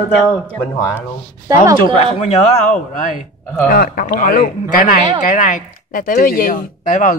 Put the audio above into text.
Minh họa luôn. Không chụp lại không có nhớ đâu. Đây. Rồi, đọc câu hỏi luôn. Cái này là tế bào gì? Tế bào.